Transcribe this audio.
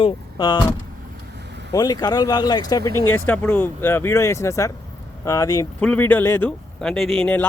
Only Karol బాగ్లో extra fitting చేసేటప్పుడు video చేసిన sir. అది ఫుల్ వీడియో లేదు. అంటే ఇది నేను.